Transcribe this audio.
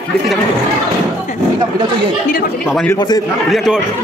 দেখতে যাবেন। বাবা, নিডল ফরসেপ, reactor.